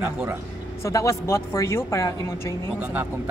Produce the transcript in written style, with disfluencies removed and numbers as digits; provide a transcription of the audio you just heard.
Ako ra. So that was bought for you para imong training? Ug ang akong.